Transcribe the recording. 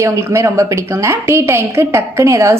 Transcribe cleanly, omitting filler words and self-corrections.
பெரியவங்களுக்குமே ரொம்ப பிடிக்குங்க. டீ டைம்க்கு டக்குன்னு ஏதாவது